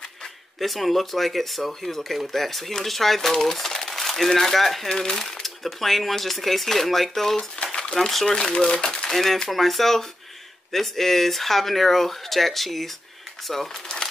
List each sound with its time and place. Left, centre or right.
0.6 s speech: centre
4.8 s speech: centre
5.1 s speech: centre
7.5 s a sound: left
8.0 s speech: centre
8.3 s speech: centre
9.1 s speech: centre
13.9 s crumpling: left